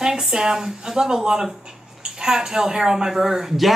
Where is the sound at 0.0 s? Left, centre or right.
Centre.